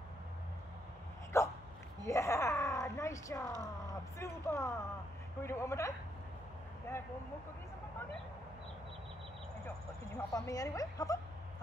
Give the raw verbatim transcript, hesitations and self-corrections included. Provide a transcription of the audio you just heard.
Go. Yeah, nice job. Super. Can we do it one more time? Can I have one more cookies in my pocket? I don't, but can you hop on me anyway? Hop up.